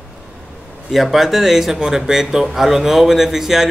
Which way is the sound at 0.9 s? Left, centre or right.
Centre.